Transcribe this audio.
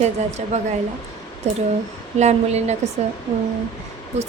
शेजारच्या बघायला. तर लहान मुलींना कसं.